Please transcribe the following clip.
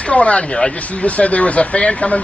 What's going on here? You just said there was a fan coming